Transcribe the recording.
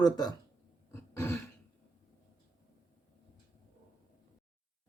Ota.